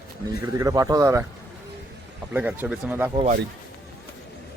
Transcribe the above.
आणि इकडे तिकडे पाठवा जरा, आपल्या घरच्या बिरच्यांना दाखवा भारी.